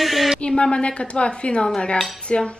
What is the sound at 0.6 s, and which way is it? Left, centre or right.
A woman's voice, left.